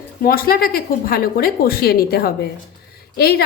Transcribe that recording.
মশলাটাকে খুব ভালো করে কষিয়ে নিতে হবে। এই।